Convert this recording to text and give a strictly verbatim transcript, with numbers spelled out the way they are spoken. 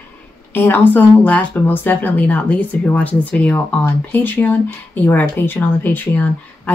And also, last but most definitely not least, if you're watching this video on Patreon and you are a patron on the Patreon, I